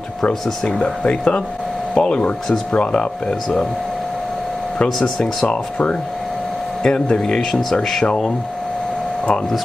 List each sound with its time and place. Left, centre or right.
0.7 s speech: left
5.2 s speech: left